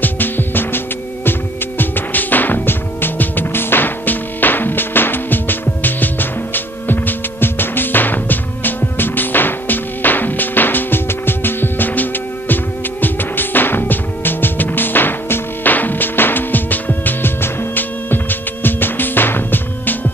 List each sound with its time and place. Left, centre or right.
0.0 s music: left